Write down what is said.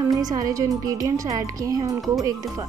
हमने सारे जो इंग्रेडिएंट्स ऐड किए हैं उनको एक दफ़ा।